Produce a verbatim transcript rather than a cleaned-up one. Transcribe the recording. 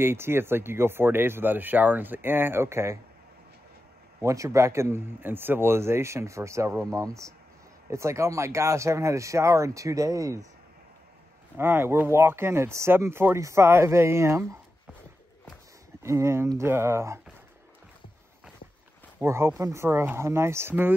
A T, it's like you go four days without a shower and it's like, eh, okay. Once you're back in, in civilization for several months, it's like, oh my gosh, I haven't had a shower in two days. All right, we're walking at seven forty-five A M and uh, we're hoping for a, a nice smooth